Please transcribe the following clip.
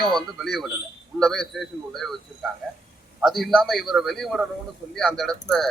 வந்து வெளியே விடலை, உள்ளவே ஸ்டேஷன் உள்ளவே வச்சிருக்காங்க. அது இல்லாம இவரை வெளியே விடணும்னு சொல்லி அந்த இடத்துல.